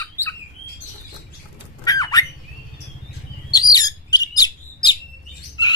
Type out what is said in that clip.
(no speech)